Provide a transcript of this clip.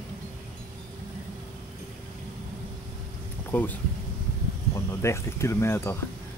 Proost. 130 kilometer.